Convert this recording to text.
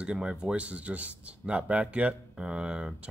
Again, my voice is just not back yet.